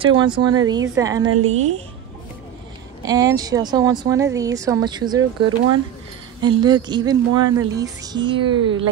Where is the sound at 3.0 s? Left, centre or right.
Centre.